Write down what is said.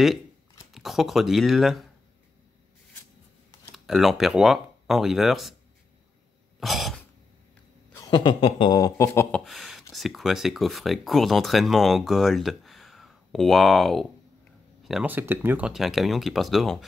Et Crocodile. Lampérois en reverse. Oh. C'est quoi ces coffrets? Cours d'entraînement en gold. Waouh. Finalement, c'est peut-être mieux quand il y a un camion qui passe devant.